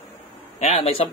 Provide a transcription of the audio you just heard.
Ayan, may